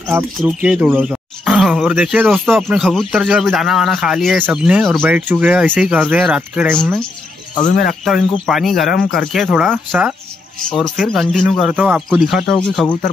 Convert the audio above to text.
आप रुकिए थोड़ा सा। और देखिए दोस्तों, अपने कबूतर जो अभी दाना वाना खा लिए है सबने और बैठ चुके हैं, ऐसे ही कर रहे हैं रात के टाइम में। अभी मैं रखता हूँ इनको पानी गर्म करके थोड़ा सा और फिर कंटिन्यू करता हूँ, आपको दिखाता हूँ कि कबूतर।